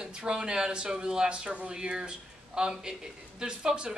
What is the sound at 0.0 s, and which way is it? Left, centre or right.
Speech, right.